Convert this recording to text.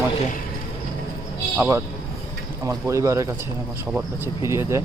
আমাকে আবার আমার পরিবারের কাছে, আমার সবার কাছে ফিরিয়ে দেয়।